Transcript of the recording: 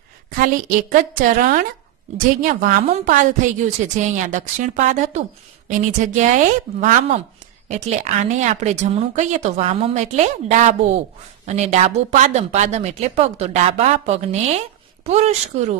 ખાલી એક જ ચરણ જે અહીંયા વામમ પાદ થઈ ગયું છે, જે અહીંયા દક્ષિણ પાદ હતું એની જગ્યાએ વામમ, એટલે આને આપણે જમણું કહીએ તો વામમ એટલે ડાબો અને ડાબો પાદમ, પાદમ એટલે પગ, તો ડાબા પગને પુરુષ કુરુ.